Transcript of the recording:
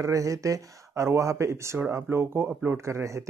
रहे थे और वहाँ पे एपिसोड आप लोगों को अपलोड कर रहे थे।